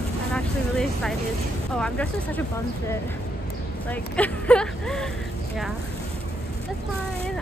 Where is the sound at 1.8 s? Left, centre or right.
Centre.